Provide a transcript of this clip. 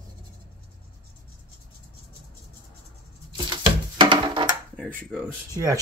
There she goes. She actually